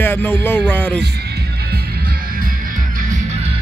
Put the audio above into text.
Got no lowriders.